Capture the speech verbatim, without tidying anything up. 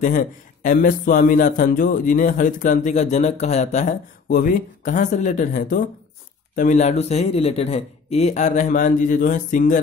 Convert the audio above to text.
हैं। M S Swaminathan जो जिन्हें हरित क्रांति का जनक कहा जाता है, वो भी कहाँ से रिलेटेड हैं? तो तमिलनाडु से ही रिलेटेड है। ए आर रहमान जी जो है सिंगर।